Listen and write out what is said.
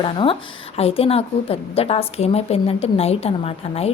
కూడాను. అయితే నాకు పెద్ద టాస్క్ ఏమైపోయిందంటే నైట్ అనమాట. నైట్.